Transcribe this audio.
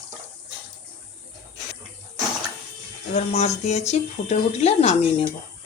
এবার মাছ দিয়েছি, ফুটে উঠলে নামিয়ে নেব।